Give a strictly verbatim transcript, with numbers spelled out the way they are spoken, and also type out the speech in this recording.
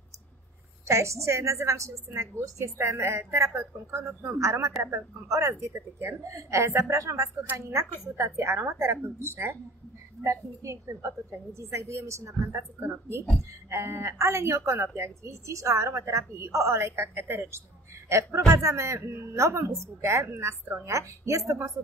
Cześć, nazywam się Justyna Gwóźdź, jestem terapeutką konopną, aromaterapeutką oraz dietetykiem. Zapraszam Was, kochani, na konsultacje aromaterapeutyczne w takim pięknym otoczeniu. Dziś znajdujemy się na plantacji konopi, ale nie o konopiach dziś, dziś o aromaterapii i o olejkach eterycznych. Wprowadzamy nową usługę na stronie. Jest to konsultacja.